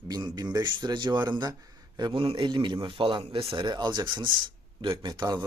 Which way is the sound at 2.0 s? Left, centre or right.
Right.